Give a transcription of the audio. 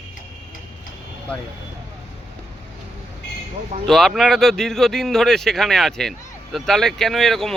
বাড়ি। তো আপনারা তো দীর্ঘদিন ধরে সেখানে আছেন, তো তাহলে কেন এরকম?